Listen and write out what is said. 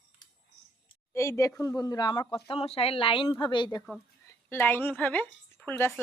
এই দেখুন বন্ধুরা, আমার কর্তামশাই লাইনভাবে, এই দেখুন লাইনভাবে ফুল গাছ।